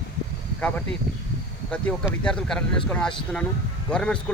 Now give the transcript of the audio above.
కాబట్టి ప్రతి ఒక్క విద్యార్థులు కరాటే నేర్చుకోవాలని ఆశిస్తున్నాను. Government school.